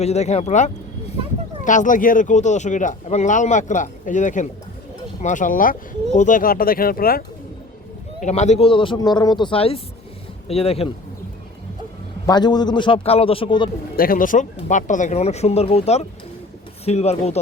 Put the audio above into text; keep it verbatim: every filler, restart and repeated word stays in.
এই যে দেখেন আপনারা কাজলা গিয়ারের কবুতর দর্শক এটা, এবং লাল মাকড়া। এই যে দেখেন মাশাআল্লাহ কবুতরের কালারটা দেখেন আপনারা, এটা মাদি কবুতর দর্শক, নরের মতো সাইজ। এই যে দেখেন বাজু বুজু কিন্তু সব কালো দর্শক কবুতর। দেখেন দর্শক বাটটা দেখেন, অনেক সুন্দর কবুতর, সিলভার কবুতর।